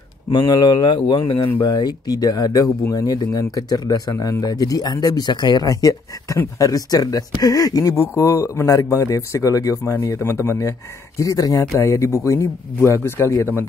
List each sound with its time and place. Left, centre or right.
0.3 s speech: left
3.1 s speech: left
10.0 s a man's voice: left
11.1 s a man's voice: left